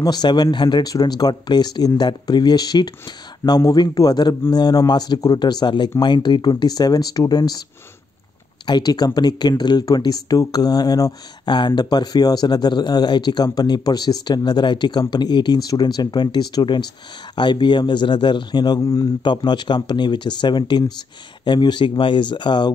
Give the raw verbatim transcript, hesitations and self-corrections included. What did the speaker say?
Almost seven hundred students got placed in that previous sheet. Now moving to other you know mass recruiters are like Mindtree, twenty-seven students, I T company Kyndryl twenty-two, uh, you know, and Perfios, another uh, I T company, Persistent, another I T company, eighteen students and twenty students. I B M is another, you know, top-notch company, which is seventeen. M U Sigma is a